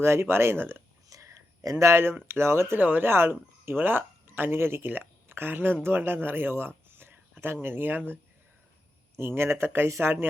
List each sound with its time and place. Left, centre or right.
0.0 s speech: right
1.1 s whispering: right
1.8 s speech: right